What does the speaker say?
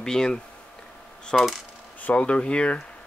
Being soldered here.